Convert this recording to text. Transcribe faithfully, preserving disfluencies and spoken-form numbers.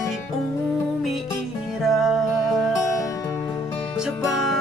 Umiiral sa.